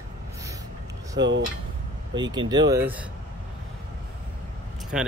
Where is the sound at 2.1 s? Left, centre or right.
Centre.